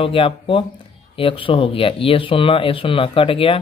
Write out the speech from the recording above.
हो गया आपको 100 हो गया, ये शून्य ये शून्य कट गया।